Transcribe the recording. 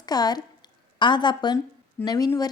नमस्कार. आज आपण नवीन वर्ष.